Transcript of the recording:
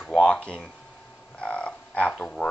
Walking after work.